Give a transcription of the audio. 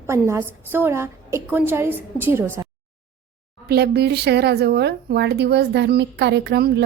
50163907. आपल्या बीड शहराजवळ वाढदिवस, धार्मिक कार्यक्रम.